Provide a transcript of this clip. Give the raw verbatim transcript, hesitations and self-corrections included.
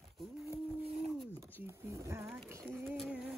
Ooh, G P I can.